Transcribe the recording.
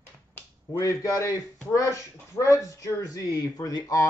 We've got a fresh Threads jersey for the